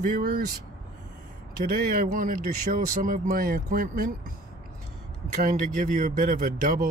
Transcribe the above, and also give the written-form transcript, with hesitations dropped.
Viewers, today I wanted to show some of my equipment, kind of give you a bit of a double